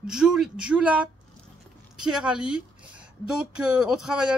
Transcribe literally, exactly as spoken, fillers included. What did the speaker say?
Giulia Pierali. Donc, euh, on travaille.